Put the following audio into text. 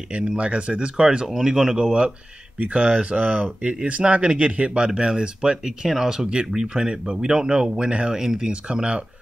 And like I said, this card is only going to go up because it's not going to get hit by the ban list, but it can also get reprinted. But we don't know when the hell anything's coming out.